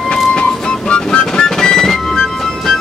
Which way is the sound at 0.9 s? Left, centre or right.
Left.